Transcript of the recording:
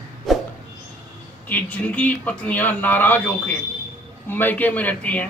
कि जिनकी पत्नियां नाराज होके मैके में रहती हैं।